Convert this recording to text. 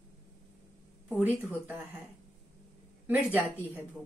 पूरित होता है, मिट जाती है भूख।